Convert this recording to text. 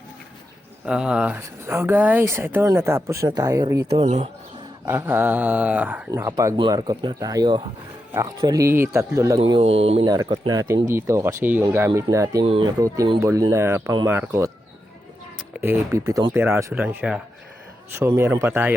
So guys, ito natapos na tayo rito, no. Nakapagmarkot na tayo. Actually, tatlo lang yung minarkot natin dito kasi yung gamit nating routing ball na pangmarkot, eh 7 piraso lang siya. So meron pa tayo.